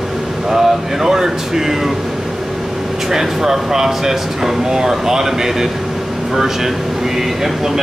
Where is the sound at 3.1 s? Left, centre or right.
Centre.